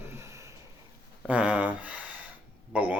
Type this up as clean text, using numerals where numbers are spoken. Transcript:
Балон.